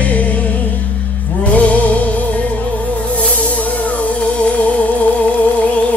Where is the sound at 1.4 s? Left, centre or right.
Left.